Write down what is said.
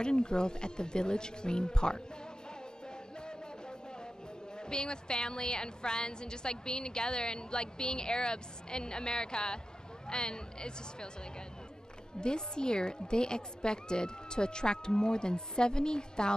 Garden Grove at the Village Green Park. Being with family and friends and just like being together and like being Arabs in America, and it just feels really good. This year, they expected to attract more than 70,000.